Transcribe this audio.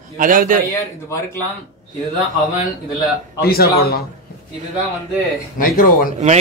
அதாவது இது வறுக்கலாம், இதுதான் அவன், இதுல பீஸா போடலாம், இதுதான் வந்து மைக்ரோ ஓவன்.